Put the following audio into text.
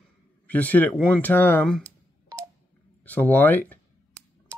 Just hit it one time, it's a light.